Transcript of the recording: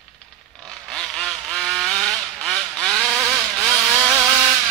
(no speech)